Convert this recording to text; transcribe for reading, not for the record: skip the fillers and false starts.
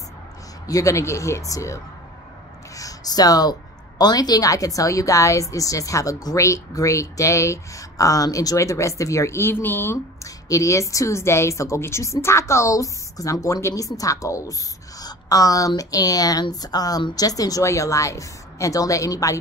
You're going to get hit too. So only thing I can tell you guys is just have a great, great day. Enjoy the rest of your evening. It is Tuesday, so go get you some tacos, because I'm going to get me some tacos. And just enjoy your life and don't let anybody